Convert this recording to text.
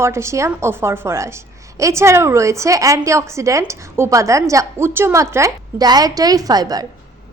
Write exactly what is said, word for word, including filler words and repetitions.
Potassium ও phosphorus. এছাড়াও রয়েছে antioxidant উপাদান, যা উচ্চ মাত্রায় ডায়েটারি ফাইবার।